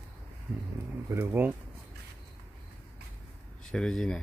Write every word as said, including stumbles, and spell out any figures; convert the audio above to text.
음, 그리고 쉐르지네.